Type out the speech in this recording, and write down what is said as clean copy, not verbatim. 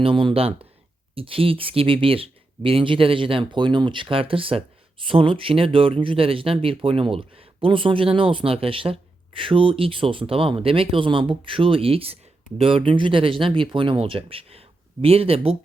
Polinomundan 2x gibi bir birinci dereceden polinomu çıkartırsak sonuç yine dördüncü dereceden bir polinom olur. Bunun sonucunda ne olsun arkadaşlar? Qx olsun, tamam mı? Demek ki o zaman bu qx dördüncü dereceden bir polinom olacakmış. Bir de bu